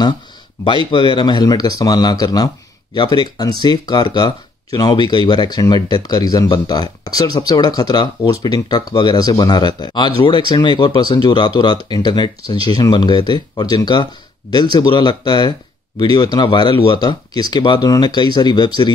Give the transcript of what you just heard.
Bike वगैरह में helmet का इस्तेमाल ना करना या फिर एक अनसेफ कार का चुनाव भी कई बार एक्सीडेंट में डेथ का रीजन बनता है। अक्सर सबसे बड़ा खतरा over speeding truck वगैरह से बना रहता है। आज रोड एक्सीडेंट में एक और पर्सन जो रातों रात इंटरनेट सेंसेशन बन गए थे और जिनका दिल से बुरा लगता है वीडियो इतना वायरल हुआ था कि इसके बाद उन्होंने कई सारी वेब सीरीज।